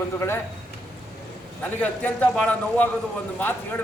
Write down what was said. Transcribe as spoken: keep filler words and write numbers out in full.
ಬಂಧುಗಳೇ, ನನಗೆ ಅತ್ಯಂತ ಬಹಳ ನೋವಾಗೋದು ಒಂದು ಮಾತು ಹೇಳ.